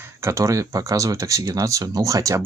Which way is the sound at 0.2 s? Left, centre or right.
Right.